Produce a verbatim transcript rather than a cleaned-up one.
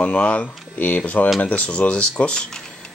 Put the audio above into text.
Manual y pues obviamente sus dos discos.